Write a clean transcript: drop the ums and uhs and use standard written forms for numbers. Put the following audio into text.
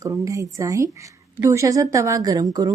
करून घ्यायचं आहे. डोशाचा तवा गरम करून.